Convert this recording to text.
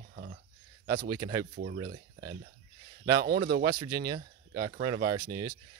That's what we can hope for, really. And now on to the West Virginia coronavirus news.